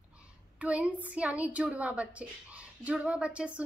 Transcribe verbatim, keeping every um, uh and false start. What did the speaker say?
Twins यानी जुड़वा बच्चे। जुड़वा बच्चे।